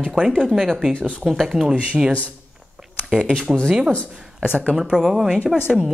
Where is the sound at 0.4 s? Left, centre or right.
Centre.